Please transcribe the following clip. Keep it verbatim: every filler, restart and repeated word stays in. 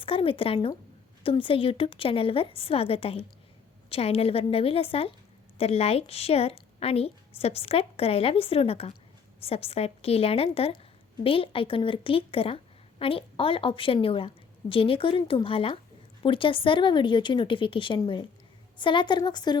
नमस्कार मित्रांनो, तुमचं यूट्यूब चॅनलवर स्वागत आहे. चॅनलवर नवीन असाल तर लाईक, शेअर आणि सबस्क्राईब करायला विसरू नका. सबस्क्राईब केल्यानंतर बेल आयकॉनवर क्लिक करा आणि ऑल ऑप्शन निवडा, जेणेकरून तुम्हाला पुढच्या सर्व व्हिडिओची नोटिफिकेशन मिळेल. चला तर मग सुरू.